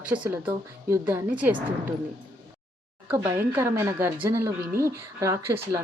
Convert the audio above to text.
రాక్షసులతో యుద్ధాన్ని చేస్తుంటుంది. ఒక భయంకరమైన గర్జనలు విని రాక్షసులు.